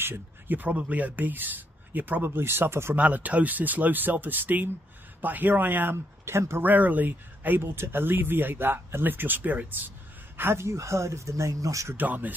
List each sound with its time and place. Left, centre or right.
0.0 s speech: right
3.0 s speech: right
6.2 s speech: right
6.6 s speech: right
7.7 s speech: right
10.6 s speech: right
12.0 s speech: right